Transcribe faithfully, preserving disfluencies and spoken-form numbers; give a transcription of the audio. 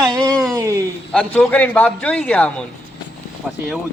એ અને છોકરીને બાપ જોઈ ગયા અમોન. પછી એવું.